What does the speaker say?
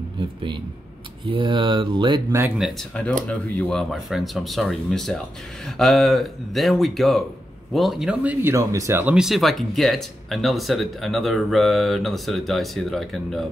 Have been. Yeah, lead magnet. I don't know who you are, my friend, so I'm sorry you missed out. There we go. Well, you know, maybe you don't miss out. Let me see if I can get another set of dice here that I can.